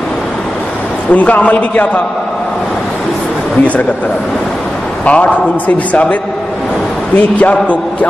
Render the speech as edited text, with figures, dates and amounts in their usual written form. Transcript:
उनका अमल भी क्या था? 20 रकत तरावीह। 8 उनसे भी साबित। तो ये क्या।